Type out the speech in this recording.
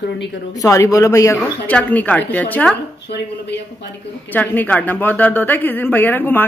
नहीं करोगे। सॉरी बोलो भैया को, चक नहीं काटते। अच्छा सॉरी बोलो भैया को, पानी करो, चक नहीं काटना, बहुत दर्द होता है। किस दिन भैया ने घुमा।